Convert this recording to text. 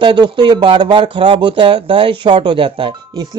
है दोस्तों, ये बार बार ख़राब होता है, शॉर्ट हो जाता है। इसलिए।